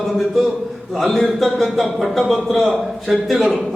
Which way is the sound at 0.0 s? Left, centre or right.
Centre.